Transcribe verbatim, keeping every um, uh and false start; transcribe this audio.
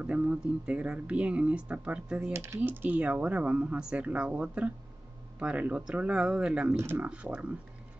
Debemos de integrar bien en esta parte de aquí y ahora vamos a hacer la otra para el otro lado de la misma forma.